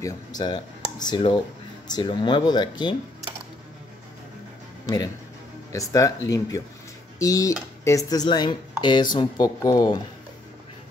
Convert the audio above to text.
O sea, si lo muevo de aquí, miren, está limpio. Y este slime es un poco...